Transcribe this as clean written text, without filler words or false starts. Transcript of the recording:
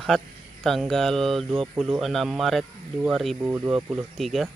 Ahad tanggal 26 Maret 2023.